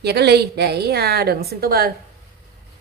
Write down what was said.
Và cái ly để đựng sinh tố bơ.